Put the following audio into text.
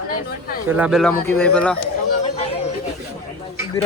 પેલા બેલા મૂકી દે પેલા.